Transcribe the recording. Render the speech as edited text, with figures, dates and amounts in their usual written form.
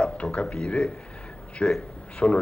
Fatto capire, cioè sono